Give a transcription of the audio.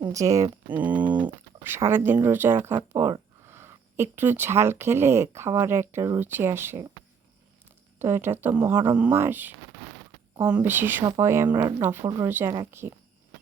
যে সারাদিন রোজা রাখার পর একটু ঝাল খেলে খাবারের একটা রুচি আসে। তো এটা তো মহরম মাস, কম বেশি সবাই আমরা নফল রোজা রাখি।